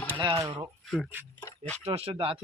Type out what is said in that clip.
ಹಳೆ ಇವರು ಎಷ್ಟು ವರ್ಷದ.